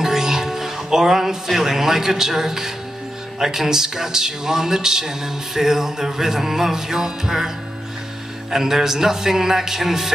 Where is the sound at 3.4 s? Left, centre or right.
Centre.